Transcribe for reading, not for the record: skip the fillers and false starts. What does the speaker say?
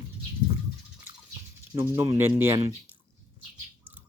นุ่มๆเนียนๆ